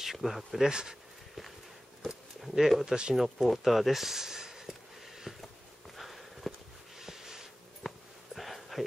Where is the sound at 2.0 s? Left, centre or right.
Centre.